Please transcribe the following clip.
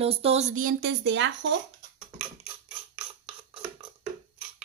Los 2 dientes de ajo.